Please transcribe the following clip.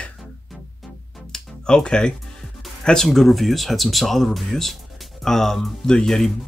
Okay. Had some good reviews, had some solid reviews. The Yeti